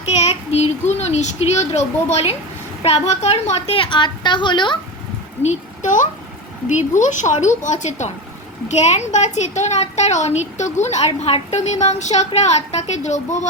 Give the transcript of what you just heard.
এক নির্গুণ ও নিষ্ক্রিয় দ্রব্য বলেন। প্রাভাকর মতে আত্মা হল নিত্য বিভু স্বরূপ অচেতন। জ্ঞান বা চেতন আত্মার অনিত্য গুণ। আর ভাট্ট মীমাংসকরা আত্মাকে দ্রব্য।